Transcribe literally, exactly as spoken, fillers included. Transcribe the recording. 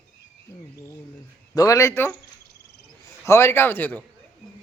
દોવા લઈ તું? હવારી કામ થયું તું?